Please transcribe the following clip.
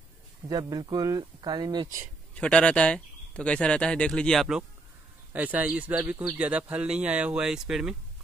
जब बिल्कुल काली मिर्च छोटा रहता है तो कैसा रहता है देख लीजिए आप लोग। ऐसा इस बार भी कुछ ज़्यादा फल नहीं आया हुआ है इस पेड़ में।